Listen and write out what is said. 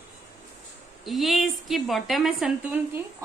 ये इसकी बॉटम है संतून की।